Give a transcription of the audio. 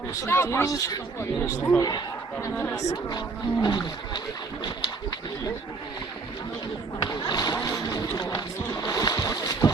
Девушка, конечно, она рискована.